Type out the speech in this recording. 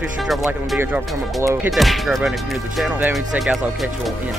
Be sure to drop a like on the video, drop a comment below, hit that subscribe button if you're new to the channel. That being said, guys, I'll catch you all in